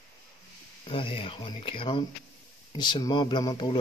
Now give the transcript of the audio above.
هذه يا اخواني الكرام يسمى بلا ما نطولوا.